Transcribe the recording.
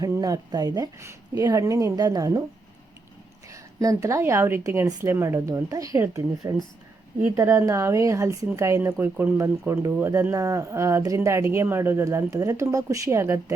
ಹಣ್ಣಾಗ್ತಾ ಇದೆ. ಈ ಹಣ್ಣಿನಿಂದ ನಾನು ನಂತರ ಯಾವ ರೀತಿ ಗೆಣಸಲೆ ಮಾಡೋದು ಅಂತ ಹೇಳ್ತೀನಿ ಫ್ರೆಂಡ್ಸ್. ಈ ಥರ ನಾವೇ ಹಲಸಿನಕಾಯಿಯನ್ನು ಕೊಯ್ಕೊಂಡು ಬಂದ್ಕೊಂಡು ಅದನ್ನು ಅದರಿಂದ ಅಡುಗೆ ಮಾಡೋದಲ್ಲ ಅಂತಂದರೆ ತುಂಬ ಖುಷಿ ಆಗತ್ತೆ.